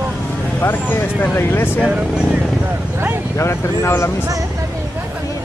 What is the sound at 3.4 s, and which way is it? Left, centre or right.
Speech, left.